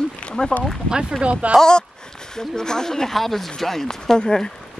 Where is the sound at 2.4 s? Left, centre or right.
Left.